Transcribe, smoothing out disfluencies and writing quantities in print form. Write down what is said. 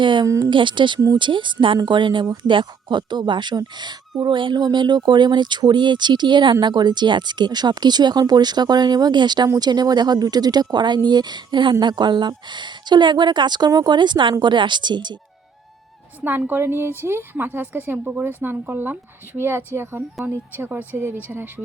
Gas ট্যাস মুছে স্নান করে নেব। দেখো কত বাসন, পুরো এলোমেলো করে মানে ছড়িয়ে ছিটিয়ে রান্না করেছি আজকে। সব কিছু এখন পরিষ্কার করে নেব, গ্যাসটা মুছে নেব। দেখো দুটো দুটো কড়াই নিয়ে রান্না করলাম। চলো একবারে কাজকর্ম করে স্নান করে আসছি। স্নান করে নিয়েছি, মাথা আজকে শ্যাম্পু করে স্নান করলাম। শুয়ে আছি এখন, এখন ইচ্ছে করছে যে বিছানায় শুয়ে।